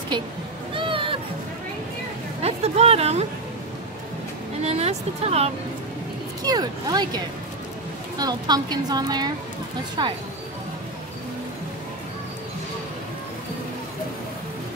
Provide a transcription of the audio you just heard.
Cake. Look! That's the bottom. And then that's the top. It's cute. I like it. Little pumpkins on there. Let's try it.